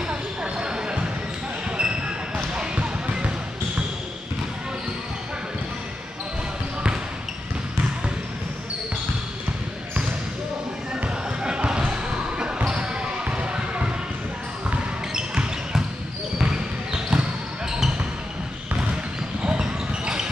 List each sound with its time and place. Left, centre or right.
0.1 s a sound: right
1.8 s basketball bounce: right
11.4 s basketball bounce: right
16.3 s basketball bounce: centre
19.4 s basketball bounce: right